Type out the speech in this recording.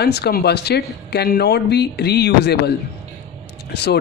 Once combusted, cannot be reusable. So